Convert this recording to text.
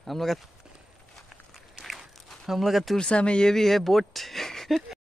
हम लोग का तुरसा में ये भी है बोट।